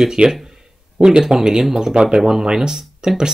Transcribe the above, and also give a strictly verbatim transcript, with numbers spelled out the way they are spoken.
Here, we'll get one million multiplied by one minus ten percent.